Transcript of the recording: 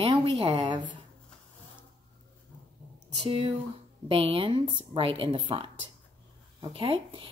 Now we have two bands right in the front, okay?